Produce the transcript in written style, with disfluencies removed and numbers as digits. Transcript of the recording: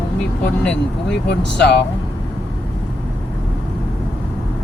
ภูมิพล1ภูมิพล2